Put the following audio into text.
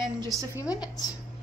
In just a few minutes.